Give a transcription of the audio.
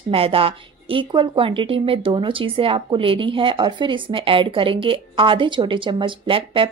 मैदा। Equal quantity में दोनों चीज़ें आपको लेनी है और फिर इसमें ऐड करेंगे आधे छोटे चम्मच ब्लैक पेपर।